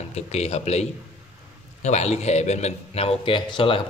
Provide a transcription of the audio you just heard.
Cực kỳ hợp lý. Các bạn liên hệ bên mình Nam OK, số là.